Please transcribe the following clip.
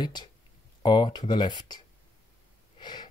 Right or to the left.